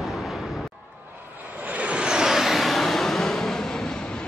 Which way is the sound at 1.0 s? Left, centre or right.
Right.